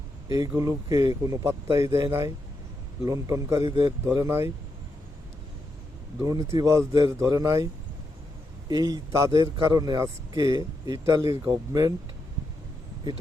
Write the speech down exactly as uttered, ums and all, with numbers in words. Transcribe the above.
এইগুলোকে কোনো পাত্তাই দেয় নাই, লুণ্ঠনকারীদের ধরে নাই, দুর্নীতিবাজদের ধরে নাই। এই তাদের কারণে আজকে ইটালির গভর্নমেন্ট।